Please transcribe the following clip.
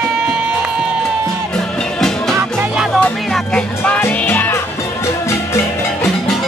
Aquella no, mira que María.